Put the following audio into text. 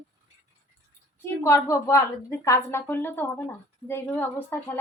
কি করবো বল, যদি কাজ না করলে তো হবে না, যে এইভাবে অবস্থা ঠেলা।